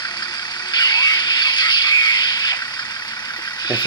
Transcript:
Es